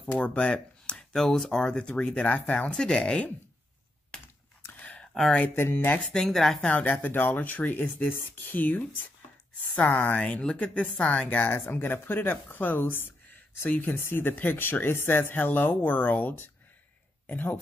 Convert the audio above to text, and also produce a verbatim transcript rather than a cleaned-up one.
For, but those are the three that I found today. All right, the next thing that I found at the Dollar Tree is this cute sign. Look at this sign, guys. I'm gonna put it up close so you can see the picture. It says, Hello World. And hopefully